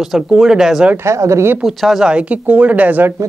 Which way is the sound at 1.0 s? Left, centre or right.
Right.